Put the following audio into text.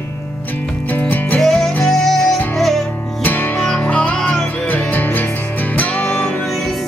Yeah, you're my harbor in this lonely.